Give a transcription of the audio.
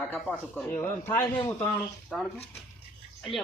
આખા પાછું કરવું. એવું એમ થાય છે, હું તાણું. તાણ. એટલે.